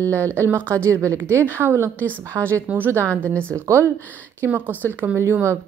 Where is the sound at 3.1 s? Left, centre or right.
Centre.